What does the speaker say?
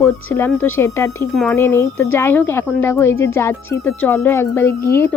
করছিলাম, তো সেটা ঠিক মনে নেই। তো যাই হোক, এখন দেখো এই যে যাচ্ছি, তো চলো একবারে গিয়ে।